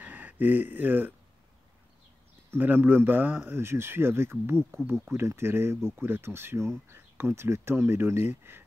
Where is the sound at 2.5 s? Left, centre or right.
Right.